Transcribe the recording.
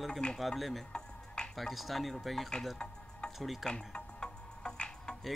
के मुकाबले में पाकिस्तानी रुपए की कदर थोड़ी कम है।